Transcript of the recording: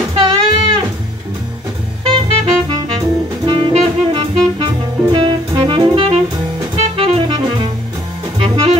(no speech)